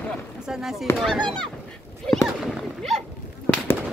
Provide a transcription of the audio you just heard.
Nasaan na si Yor?